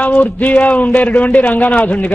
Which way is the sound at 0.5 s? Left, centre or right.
Centre.